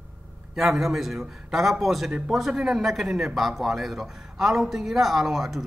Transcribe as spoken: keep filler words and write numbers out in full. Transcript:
ရပြီနော်မိတ်ဆွေတို့။ဒါက positive positive နဲ့ negative နဲ့ဘာကွာလဲဆိုတော့အားလုံးသင်္ကေတအားလုံးကအတူတူ။